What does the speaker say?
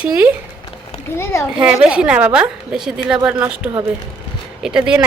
হ্যাঁ, বেশি না বাবা, বেশি দিলে আবার নষ্ট হবে। এটা দিয়ে।